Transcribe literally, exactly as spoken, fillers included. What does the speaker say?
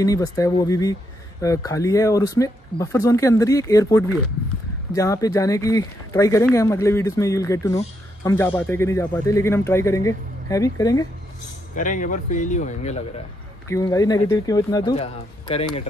नहीं बसता है, वो अभी भी खाली है। और उसमें बफर जोन के अंदर ही एक एयरपोर्ट भी है जहाँ पे जाने की ट्राई करेंगे हम अगले वीडियोस में, you will get to know हम जा पाते हैं कि नहीं जा पाते, लेकिन हम ट्राई करेंगे। है भी करेंगे करेंगे पर फेल ही होएंगे लग रहा है। क्यों भाई नेगेटिव क्यों इतना तू? अच्छा हाँ करेंगे।